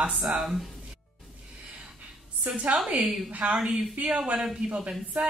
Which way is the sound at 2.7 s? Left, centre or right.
Right.